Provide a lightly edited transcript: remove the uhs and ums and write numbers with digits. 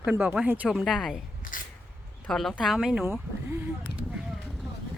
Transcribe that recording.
เพิ่นบอกว่าให้ชมได้ ถอดรองเท้าไหมหนู